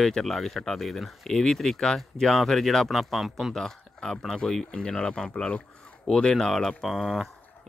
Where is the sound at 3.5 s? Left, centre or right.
Centre.